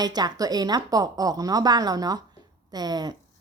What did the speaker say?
จากตัวเองนะปอกออกเนาะบ้านเราเนาะแต่